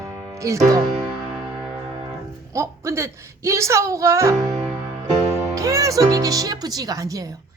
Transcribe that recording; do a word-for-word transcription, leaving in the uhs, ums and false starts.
일 도. 어? 근데 일, 사, 오가 계속 이게 씨에프지가 아니에요.